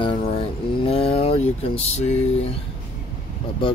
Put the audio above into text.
And right now you can see my bug.